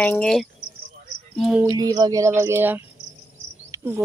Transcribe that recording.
आएंगे, मूली वगैरह वगैरह।